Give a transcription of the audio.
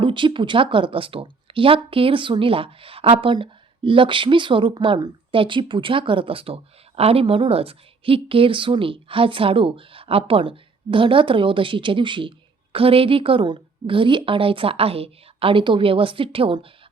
झाडूची पूजा करत असतो. या केरसुनीला आपण लक्ष्मी स्वरूप मानून त्याची पूजा करत असतो आणि म्हणूनच ही केरसुनी हा झाडू आपण धनत्रयोदशीच्या दिवशी खरेदी करून घरी आणायचा आहे आणि तो व्यवस्थित ठेवून.